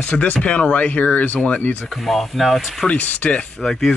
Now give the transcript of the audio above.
So this panel right here is the one that needs to come off. Now it's pretty stiff. Like these